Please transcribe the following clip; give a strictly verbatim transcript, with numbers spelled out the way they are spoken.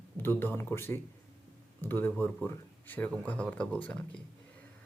দুধ দহন করছি, দুধে ভরপুর, সেরকম কথাবার্তা বলছেন আর কি।